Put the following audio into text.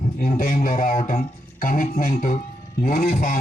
In టైంలో రావటం, commitment, uniform.